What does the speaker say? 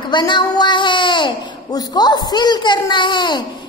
बना हुआ है, उसको फिल करना है।